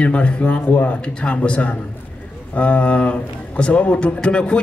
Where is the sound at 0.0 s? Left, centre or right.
Left.